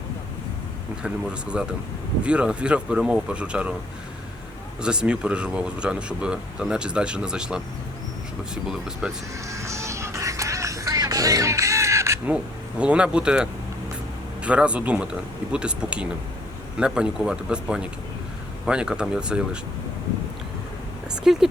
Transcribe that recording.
Я не можу сказати. Віра в перемогу в першу чергу. За сім'ю переживав, звичайно, щоб та нечисть далі не зайшла, щоб всі були в безпеці. Ну, головне бути тверезо думати і бути спокійним. Не панікувати, без паніки. Паніка там є, це є лишнє. Скільки